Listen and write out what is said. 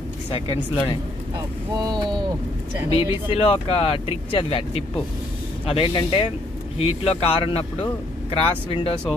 సెకండ్స్లోనే. అబ్బో, బీబీసీలో ఒక ట్రిక్ చదివా, టిప్పు. అదేంటంటే హీట్లో కారు ఉన్నప్పుడు క్రాస్ విండోస్.